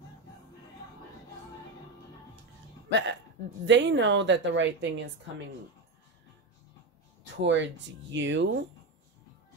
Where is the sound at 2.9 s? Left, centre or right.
Right.